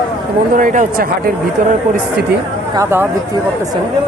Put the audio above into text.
তো বন্ধুরা, এটা হচ্ছে হাটের ভিতরের পরিস্থিতি, কাদা দেখতে পাচ্ছেন।